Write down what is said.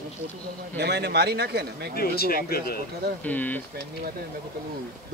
એમાં એને મારી નાખે ને. 6000个人。 સ્પેનની વાત મેં પેલું.